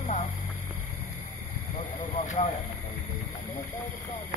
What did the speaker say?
មក ក្រោយ។